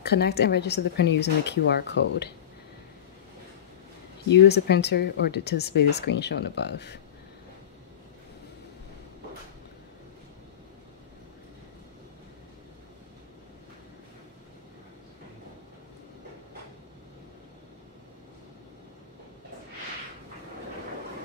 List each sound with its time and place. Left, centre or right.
0.0 s speech: left
4.3 s speech: left